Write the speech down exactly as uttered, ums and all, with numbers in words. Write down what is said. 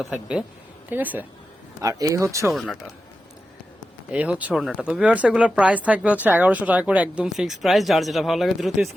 থাকবে, ঠিক আছে? আর এই হচ্ছে ওড়নাটা, এই হচ্ছে ওড়নাটা। তো ভিউয়ার্স, এগুলোর প্রাইস থাকবে হচ্ছে এগারোশো টাকা করে, একদম ফিক্সড প্রাইস। যার যেটা ভালো লাগে দ্রুত।